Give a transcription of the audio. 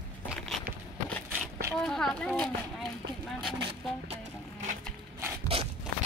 អូយហត់ណាស់ ឯងគិតបានអស់មកទេបងឯង។